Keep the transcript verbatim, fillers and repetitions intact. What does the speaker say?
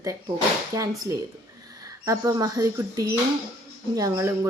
പോക്ക് ക്യാൻസൽ ചെയ്തു. അപ്പോൾ മഹതിക്കുട്ടിയും ഞങ്ങളും.